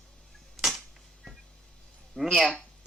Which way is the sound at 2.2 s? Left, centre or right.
Left.